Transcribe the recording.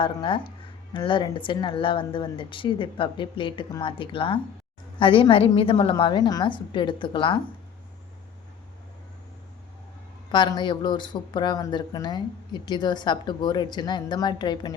பாருங்கள், நல்லா ரெண்டு சைடு நல்லா வந்துடுச்சு. இது இப்போ அப்படியே பிளேட்டுக்கு மாற்றிக்கலாம். அதே மாதிரி மீதமுள்ள மாவே நம்ம சுட்டு எடுத்துக்கலாம். பாருங்கள் எவ்வளோ ஒரு சூப்பராக வந்திருக்குன்னு. இட்லி தோசை சாப்பிட்டு போர் அடிச்சுன்னா இந்த மாதிரி ட்ரை பண்ணி.